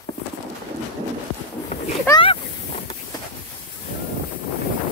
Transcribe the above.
Ah!